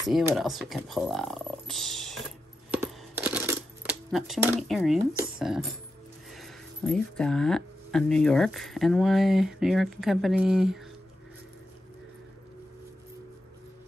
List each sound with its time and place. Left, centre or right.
0.0 s speech: centre
2.7 s a sound: centre
6.3 s speech: centre